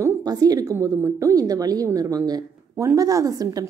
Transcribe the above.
பசி எடுக்கும்போது மட்டும் இந்த வலியை உணர்வாங்க. ஒன்பதாவது சிம்டம்ஸ்.